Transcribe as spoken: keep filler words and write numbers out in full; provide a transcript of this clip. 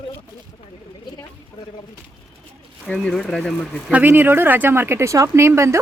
Avenue road, Raja market. Avenue road, Raja market. Shop name ಬಂದು?